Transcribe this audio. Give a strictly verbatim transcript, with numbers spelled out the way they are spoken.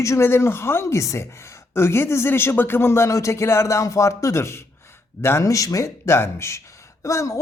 Cümlelerin hangisi öge dizilişi bakımından ötekilerden farklıdır? Denmiş mi? Denmiş. Ben